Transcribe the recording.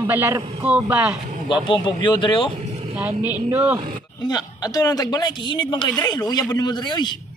Balarko ba? Gwapo ang pag-view dre oh. Gani no. Unya, ato lang tagbalay kay init man kay dre, luya pa nimo dre oy.